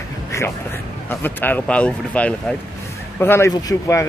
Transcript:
Grappig. Laten we het daarop houden voor de veiligheid. We gaan even op zoek waar